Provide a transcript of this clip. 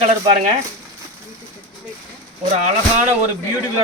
Colour பாருங்க. ஒரு அழகான ஒரு பியூட்டிஃபுல்லான.